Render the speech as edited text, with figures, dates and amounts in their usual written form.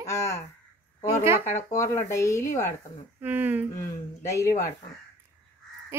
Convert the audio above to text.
కూరలో డైలీ వాడుతున్నాం. డైలీ వాడుతున్నాం.